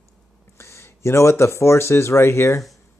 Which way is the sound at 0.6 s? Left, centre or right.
Left.